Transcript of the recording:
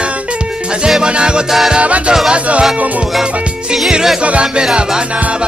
Ase bona gotara banto basoa komugamba sinyirwe kogambera abana.